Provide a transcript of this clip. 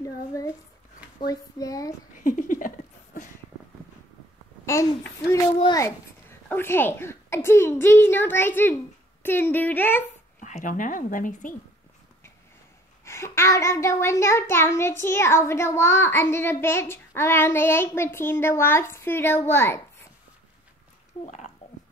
Nervous or sad. Yes. And through the woods. Okay, do you know that I can do this? I don't know. Let me see. Out of the window, down the tree, over the wall, under the bench, around the lake, between the rocks, through the woods. Wow.